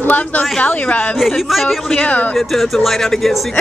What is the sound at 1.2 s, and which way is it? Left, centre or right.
Speech, centre.